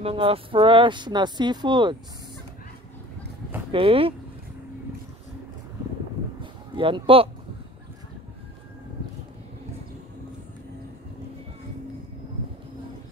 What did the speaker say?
Mga fresh na seafoods. Okay? Yan po.